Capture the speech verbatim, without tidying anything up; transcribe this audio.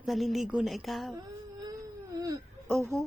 Naliligo na ikaw. Oho.